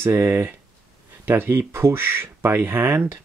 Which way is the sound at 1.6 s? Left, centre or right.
Right.